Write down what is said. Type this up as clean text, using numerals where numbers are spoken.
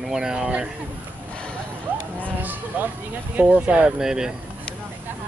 In 1 hour. Yeah. 4 or 5 maybe.